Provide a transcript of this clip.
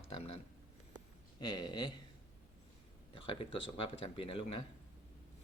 ตามนั้น เอ๋ เดี๋ยวค่อยไปตรวจสุขภาพประจำปีนะลูกนะ